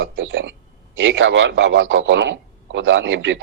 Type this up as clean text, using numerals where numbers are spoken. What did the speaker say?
পেতেন। এই খাবার বাবার কখনো ক্ষুধা নিবৃত্ত।